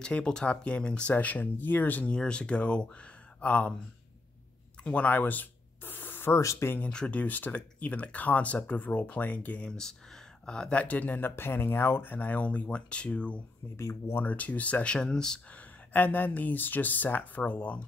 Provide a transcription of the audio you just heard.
Tabletop gaming session years and years ago, when I was first being introduced to even the concept of role-playing games. That didn't end up panning out, and I only went to maybe one or two sessions, and then these just sat for a long